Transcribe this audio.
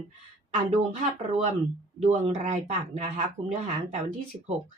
อ่านดวงภาพรวมดวงรายปักษ์นะคะ คุมเนื้อหาตั้งแต่วันที่ 16